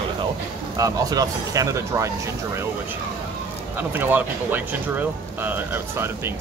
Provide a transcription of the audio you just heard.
To hell. Also got some Canada Dry ginger ale, which I don't think a lot of people like ginger ale outside of being